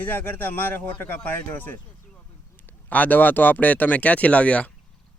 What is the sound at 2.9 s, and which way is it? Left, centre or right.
Speech, left.